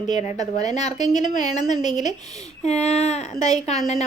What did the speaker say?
ചെയ്യണം കേട്ടോ. അതുപോലെ തന്നെ ആർക്കെങ്കിലും വേണമെന്നുണ്ടെങ്കിൽ ഇതായി കാണുന്ന.